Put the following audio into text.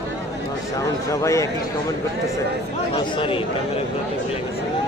শাওন সবাই একই কমেন্ট করতেছে। ও সরি, ক্যামেরা ঘুরতে ভুলে গেছে।